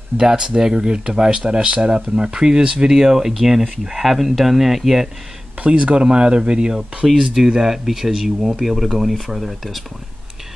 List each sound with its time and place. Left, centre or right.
0.2 s speech: right
5.6 s speech: right
7.2 s speech: centre